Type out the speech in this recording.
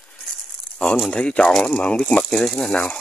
Ủa, mình thấy cái tròn lắm mà không biết mật như thế nào.